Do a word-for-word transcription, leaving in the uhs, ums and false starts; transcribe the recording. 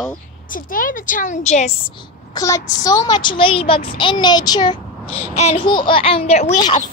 Today the challenge is collect so much ladybugs in nature, and who uh, and there we have.